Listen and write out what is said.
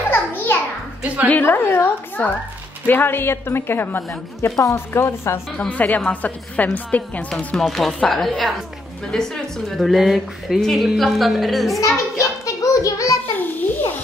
Jag vill ha mera. Gillar jag också. Vi har det jättemycket hemma nu. Japansk godisar, de säljer massa, typ fem stycken som små påsar. Men det ser ut som du vet Bläckfisk. Tillplattad Den här var riskaka. Jättegod, jag vill äta mer.